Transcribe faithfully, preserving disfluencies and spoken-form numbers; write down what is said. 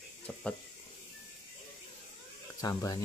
Cepat kecambahnya.